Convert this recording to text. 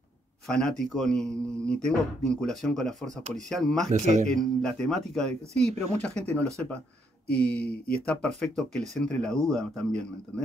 Fanático ni tengo vinculación con la fuerza policial, más que en la temática de... Sí, pero mucha gente no lo sepa. Y está perfecto que les entre la duda también, ¿me entendés?